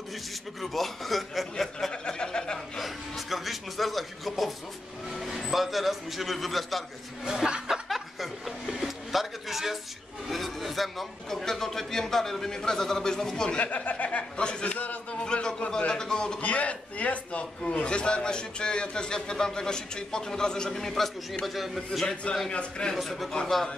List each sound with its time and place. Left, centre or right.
0.6 s a man's voice: centre
1.9 s chuckle: left
2.8 s a sound: centre
5.1 s vehicle: centre
7.2 s speech: centre
7.7 s chuckle: centre
8.6 s a sound: centre
10.2 s a man's voice: centre
13.7 s a man's voice: left
15.9 s a sound: centre
16.3 s a man's voice: left; by 22.1 s centre
22.5 s a man's voice: left
23.0 s a man's voice: centre